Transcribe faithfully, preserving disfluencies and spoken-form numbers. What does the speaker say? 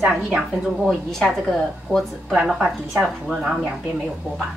这样一两分钟过后移一下这个锅子，不然的话底下糊了，然后两边没有锅巴。